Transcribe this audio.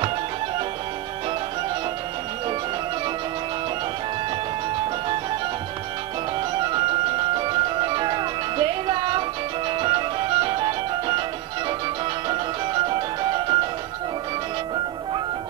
Zayla!